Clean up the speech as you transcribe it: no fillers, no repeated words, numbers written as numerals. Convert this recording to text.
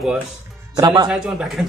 Bos. Kenapa? Saya cuma bagian.